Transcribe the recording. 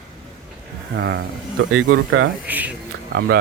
হ্যাঁ, তো এই গরুটা আমরা।